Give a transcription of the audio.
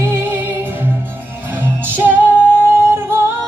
Червона.